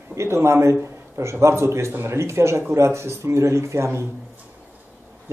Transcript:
I tu mamy, proszę bardzo, tu jest ten relikwiarz akurat z tymi relikwiami.